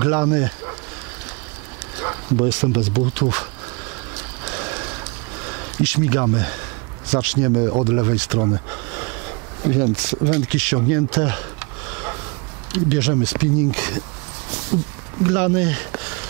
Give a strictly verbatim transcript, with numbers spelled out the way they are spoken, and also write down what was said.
Glany, bo jestem bez butów. I śmigamy. Zaczniemy od lewej strony. Więc wędki ściągnięte. Bierzemy spinning, glany.